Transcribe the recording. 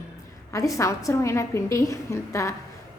అది సంవత్సరం అయినా పిండి ఇంత.